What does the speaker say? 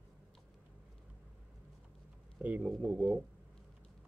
Y mũ 14.